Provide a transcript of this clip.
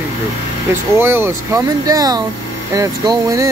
Group. This oil is coming down and it's going in.